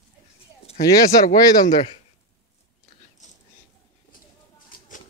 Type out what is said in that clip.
And you guys are way down there.